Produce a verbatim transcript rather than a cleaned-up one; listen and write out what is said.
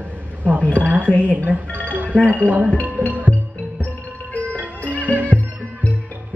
ปอบผีฟ้าเคยเห็นไหม น่ากลัวป่ะ